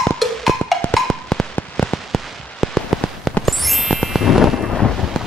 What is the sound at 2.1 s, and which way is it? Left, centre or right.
Fireworks, centre.